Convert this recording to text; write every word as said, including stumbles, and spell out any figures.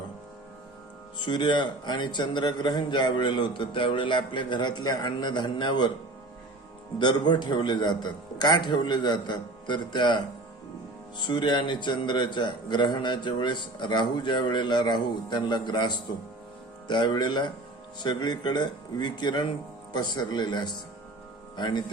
सूर्य आणि चंद्रग्रहण ज्या वेळेला होतं, त्यावेळेला आपल्या घरातल्या अन्नधान्यावर दर्भ ठेवले जातात. का ठेवले जातात? तर त्या सूर्य आणि चंद्राच्या ग्रहणाच्या वेळेस राहू ज्या वेळेला राहू त्यांना ग्रासतो, त्यावेळेला सगळीकडे विकिरण पसरलेले असतं आणि.